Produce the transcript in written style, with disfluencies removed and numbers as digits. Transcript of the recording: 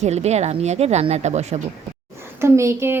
খেলবে আর আমি আগে রান্নাটা বসাবো। তো মেয়েকে।